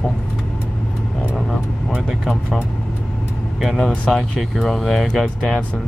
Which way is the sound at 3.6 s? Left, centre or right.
Centre.